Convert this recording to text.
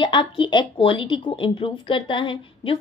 ये आपकी egg quality को इम्प्रूव करता है, जो।